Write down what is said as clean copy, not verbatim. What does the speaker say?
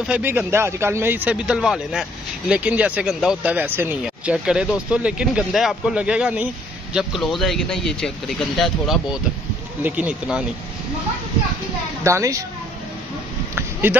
दफ़े भी गंदा है, आजकल में इसे भी धुलवा लेना है, लेकिन जैसे गंदा होता है वैसे नहीं है। चेक करें दोस्तों, लेकिन गंदा है आपको लगेगा नहीं, जब क्लोज आएगी ना ये चेक करें, गंदा है थोड़ा बहुत लेकिन इतना नहीं। दानिश इधर।